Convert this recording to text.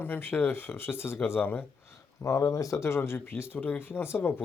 Się wszyscy zgadzamy, no ale no niestety rządził PiS, który finansował.